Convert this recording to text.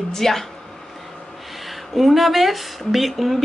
Ya. Una vez vi un